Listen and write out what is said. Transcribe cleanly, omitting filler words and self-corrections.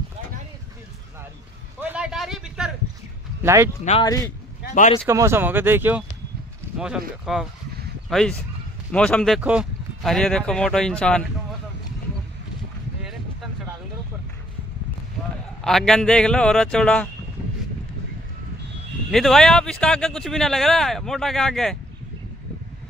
Light आ रही है भीतर? लाइट ना आ रही, बारिश का मौसम हो गया। देखियो मौसम देखो आप भाई, मौसम देखो। अरे ये देखो मोटो इंसान, आगे देख लो और चौड़ा। नहीं तो भाई आप इसका आगे कुछ भी ना लग रहा है मोटा के आगे।